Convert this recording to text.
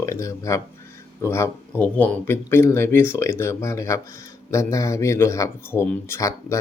วยเดิมครับ ดูครับโหห่วงปิ้นๆเลยพี่สวยเดิมมากเลยครับ ด้านหน้าพี่ดูครับคมชัดด้าน